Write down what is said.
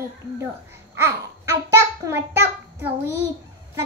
1 2 अटक मटक चवळी.